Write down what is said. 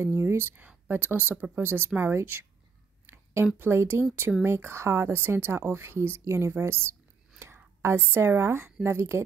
The news, but also proposes marriage, and pleading to make her the center of his universe. As Sarah navigates.